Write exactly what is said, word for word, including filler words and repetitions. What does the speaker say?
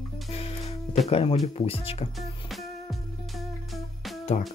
Вот такая малюпусечка. Так.